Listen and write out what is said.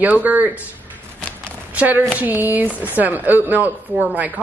Yogurt, cheddar cheese, some oat milk for my